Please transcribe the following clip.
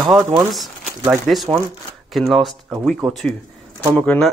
Hard ones, like this one, can last a week or two. Pomegranate.